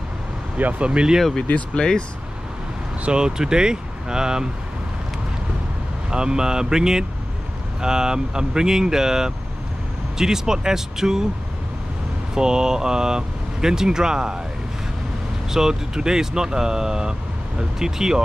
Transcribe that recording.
You are familiar with this place. So today I'm bringing the GitiSport S2 for Genting Drive. So today is not a TT or